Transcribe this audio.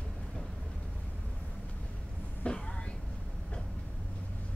All right.